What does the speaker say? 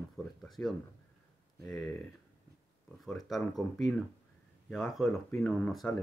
Forestación. Forestaron con pinos y abajo de los pinos no sale.